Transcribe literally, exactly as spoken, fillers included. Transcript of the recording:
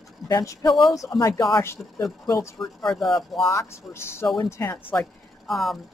bench pillows. Oh my gosh, the, the quilts were, or the blocks were so intense. Like, um,